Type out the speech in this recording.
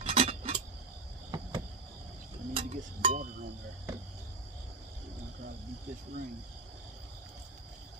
I need to get some water on there. We're gonna try to beat this rain.